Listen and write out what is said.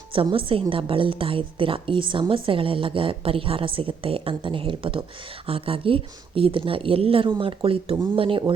ಸಮಸ್ಯೆಯಿಂದ ಬಳಲ್ತಾ ಇರ್ತೀರ, ಈ ಸಮಸ್ಯೆಗಳೆಲ್ಲ ಪರಿಹಾರ ಸಿಗುತ್ತೆ ಅಂತಲೇ ಹೇಳ್ಬೋದು. ಹಾಗಾಗಿ ಇದನ್ನು ಎಲ್ಲರೂ ಮಾಡ್ಕೊಳ್ಳಿ, ತುಂಬಾ.